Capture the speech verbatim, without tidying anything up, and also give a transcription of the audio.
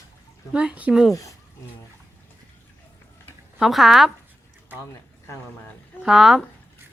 เฮ้ยขี้มูก อืม พร้อมครับ พร้อมเนี่ยข้างประมาณ พร้อม